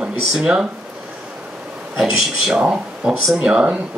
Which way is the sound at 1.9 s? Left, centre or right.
Centre.